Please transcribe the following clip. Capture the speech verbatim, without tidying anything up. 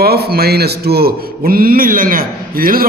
Of minus two. ஒன்றும் இல்லைங்க, இது எழுதுறோம்.